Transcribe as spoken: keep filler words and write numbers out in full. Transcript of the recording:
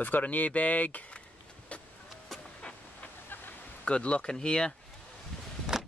We've got an airbag. Good look in here.